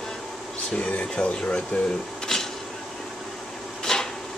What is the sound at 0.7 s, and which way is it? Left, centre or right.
Speech, left.